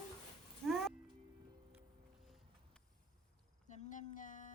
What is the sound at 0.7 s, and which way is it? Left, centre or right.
Music, centre.